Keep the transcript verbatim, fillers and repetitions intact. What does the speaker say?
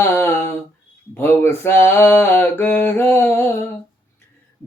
भवसागरा.